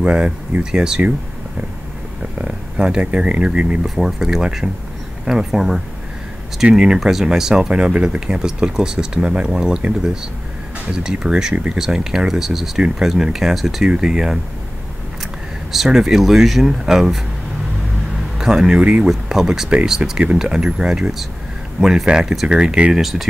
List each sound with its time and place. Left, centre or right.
0.0 s speech: centre
2.3 s speech: right
3.8 s speech: centre
11.5 s speech: right
11.8 s speech: centre
15.7 s speech: centre
18.4 s speech: centre
18.8 s speech: right